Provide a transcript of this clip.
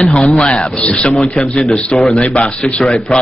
In-Home Labs. If someone comes into a store and they buy 6 or 8 products,